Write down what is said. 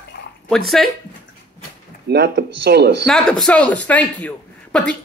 What'd you say? Not the psolis. Not the psolis, thank you. But the